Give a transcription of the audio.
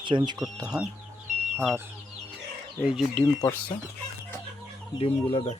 Change করতে হয়। আর এই যে ডিম পাড়ছে, ডিমগুলো দেখ।